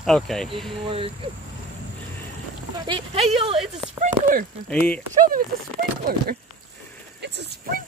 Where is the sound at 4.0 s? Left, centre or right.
Right.